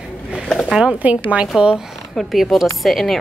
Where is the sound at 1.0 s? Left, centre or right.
Right.